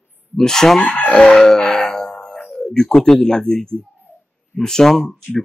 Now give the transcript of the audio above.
Nous sommes du côté de la vérité. Nous sommes du